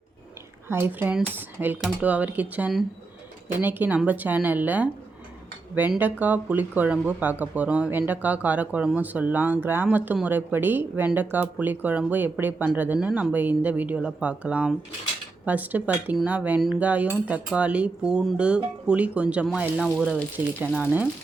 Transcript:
Hi friends, welcome to our kitchen. இன்றைக்கி நம்ம சேனலில் வெண்டைக்காய் புளிக்குழம்பு பார்க்க போகிறோம். வெண்டைக்காய் காரக்குழம்பும் சொல்லலாம். கிராமத்து முறைப்படி வெண்டைக்காய் புளிக்குழம்பு எப்படி பண்ணுறதுன்னு நம்ம இந்த வீடியோவில் பார்க்கலாம். ஃபஸ்ட்டு பார்த்திங்கன்னா வெங்காயம், தக்காளி, பூண்டு, புளி கொஞ்சமாக எல்லாம் ஊற வச்சுக்கிட்டேன் நான்.